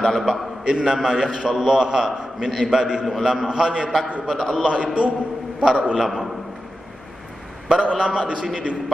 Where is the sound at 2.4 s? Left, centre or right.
Centre.